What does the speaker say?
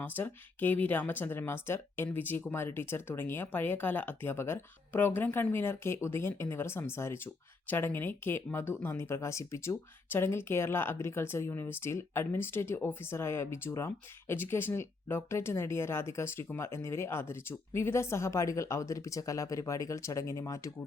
Master, KV Ramachandran master, N Vijayakumari teacher തുടങ്ങിയ പഴയകാല അധ്യാപകർ, programme convener K Udayan എന്നിവർ സംസാരിച്ചു. ചടങ്ങിന് കെ മധു നന്ദി പ്രകാശിപ്പിച്ചു. ചടങ്ങിൽ കേരള അഗ്രികൾച്ചർ യൂണിവേഴ്സിറ്റിയിൽ അഡ്മിനിസ്ട്രേറ്റീവ് ഓഫീസറായ ബിജുറാം, എഡ്യൂക്കേഷനിൽ ഡോക്ടറേറ്റ് നേടിയ രാധിക ശ്രീകുമാർ എന്നിവരെ ആദരിച്ചു. വിവിധ സഹപാഠികൾ അവതരിപ്പിച്ച കലാപരിപാടികൾ ചടങ്ങിന് മാറ്റുകൂട്ടി.